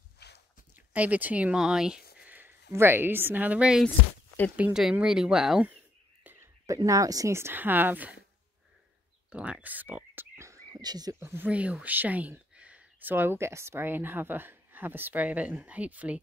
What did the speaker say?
Over to my rose. Now the rose had been doing really well, but now it seems to have black spot, which is a real shame. So I will get a spray and have a spray of it, and hopefully.